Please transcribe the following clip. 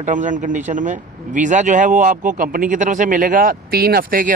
Terms and condition में visa जो है वो आपको कंपनी की तरफ से मिलेगा 3 हफ्ते के।